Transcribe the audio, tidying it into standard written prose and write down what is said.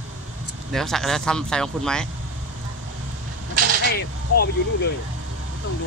เดี๋ยวใส่แล้วทำใส่มังคุดไหม มันต้องให้พ่อไปอยู่นู่นเลยไม่ต้องดู